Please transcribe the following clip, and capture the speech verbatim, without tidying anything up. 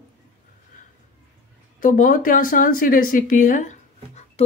तो बहुत ही आसान सी रेसिपी है। तो।